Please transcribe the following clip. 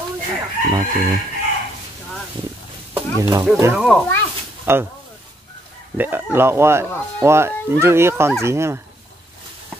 Nó thì nhìn lòng chứ. Để lo qua qua chú ý con gì hết mà.